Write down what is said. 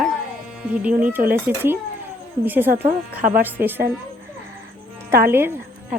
Video নিয়ে চলে এসেছি, বিশেষত খাবার স্পেশাল তালের।